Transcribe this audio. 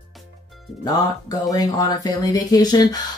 not going on a family vacation.